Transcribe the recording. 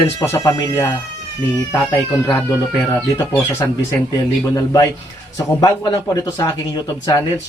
Po sa pamilya ni Tatay Conrado Lopera dito po sa San Vicente, Libon, Albay. So kung bago ka lang po dito sa aking YouTube channel,